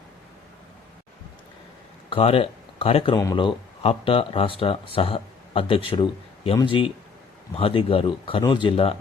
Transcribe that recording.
కార్యక్రమంలో ఆప్టా రాష్ట్ర సహ అధ్యక్షుడు ఎంజి మహది గారు, కర్నూలు జిల్లా.